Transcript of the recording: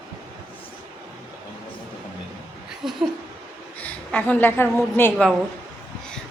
এখন লেখার মুড নেই বাবু।